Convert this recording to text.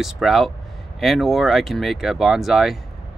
Sprout, and or I can make a bonsai.